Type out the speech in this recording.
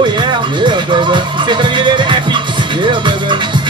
Oh yeah. Yeah, baby. Mi sembra di vedere Epic. Yeah, baby.